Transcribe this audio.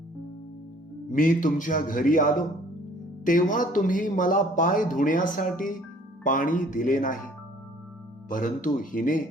मी तुमच्या घरी आलो तेव्हा तुम्ही मला पाय धुण्यासाठी पाणी दिले नाही, परंतु हिने.